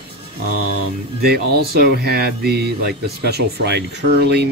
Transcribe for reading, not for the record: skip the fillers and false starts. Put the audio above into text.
They also had the special fried curly